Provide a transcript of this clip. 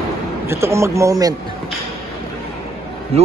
Gusto ko mag-moment.